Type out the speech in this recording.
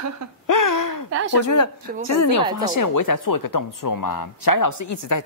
我觉得，其实你有发现我一直在做一个动作吗？小叶老师一直在。